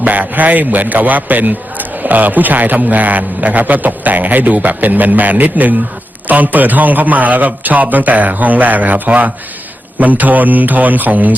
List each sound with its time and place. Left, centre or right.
0.0 s a man's voice: right